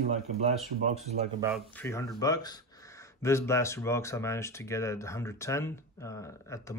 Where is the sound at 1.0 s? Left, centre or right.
Centre.